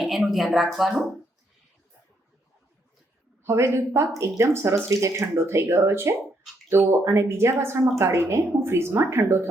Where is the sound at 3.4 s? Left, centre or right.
Right.